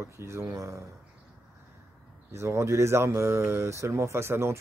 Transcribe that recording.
Ils ont rendu les armes seulement face à Nantes.